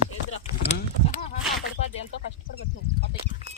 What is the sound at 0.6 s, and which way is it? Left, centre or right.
Speech, centre.